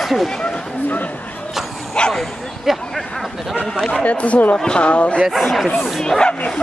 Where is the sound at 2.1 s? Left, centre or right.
Centre.